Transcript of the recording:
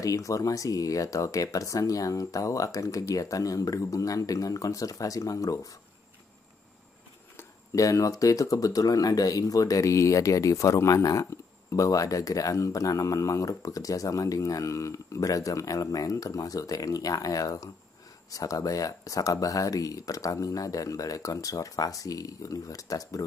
Informasi atau kayak person yang tahu akan kegiatan yang berhubungan dengan konservasi mangrove. Dan waktu itu kebetulan ada info dari adik-adik Forum Anak bahwa ada gerakan penanaman mangrove bekerja sama dengan beragam elemen termasuk TNI AL, Saka Bahari, Pertamina, dan Balai Konservasi Universitas.